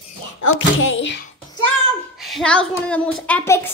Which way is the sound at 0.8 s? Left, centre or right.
Left.